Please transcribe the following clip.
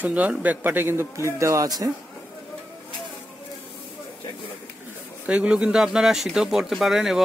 সুন্দর, ব্যাকপার্টে কিন্তু প্লিট দেওয়া আছে। তো এগুলো কিন্তু আপনারা শীতেও পরতে পারেন এবং।